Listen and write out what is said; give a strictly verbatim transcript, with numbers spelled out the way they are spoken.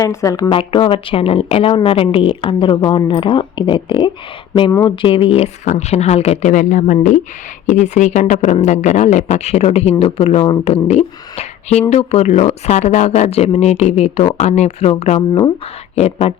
Friends, welcome back to our channel. ఎలా ఉన్నారండి? అందరూ బాగున్నారా? ఇదైతే మేము జేవిఎస్ ఫంక్షన్ హాల్కి అయితే వెళ్ళామండి. ఇది శ్రీకంఠపురం దగ్గర లేపాక్షి రోడ్ హిందూపూర్లో ఉంటుంది. హిందూపూర్లో సరదాగా జెమినీ టీవీతో అనే ప్రోగ్రామ్ను ఏర్పాటు.